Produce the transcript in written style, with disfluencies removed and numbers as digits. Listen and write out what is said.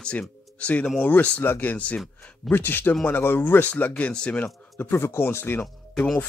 Him. See, them all wrestle against him. British them man are gonna wrestle against him, you know. The Privy Council, you know. They won't.